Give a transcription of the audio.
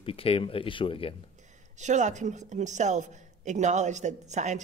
Became an issue again. Sherlock himself acknowledged that